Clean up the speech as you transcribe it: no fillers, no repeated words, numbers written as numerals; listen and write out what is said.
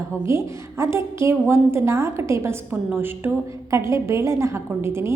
ಹೋಗಿ ಅದಕ್ಕೆ ಒಂದು 4 ಟೇಬಲ್ ಸ್ಪೂನ್ನಷ್ಟು ಕಡಲೆ ಬೇಳೆನ ಹಾಕ್ಕೊಂಡಿದ್ದೀನಿ.